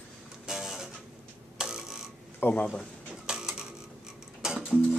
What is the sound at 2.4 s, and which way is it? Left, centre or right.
Speech, left.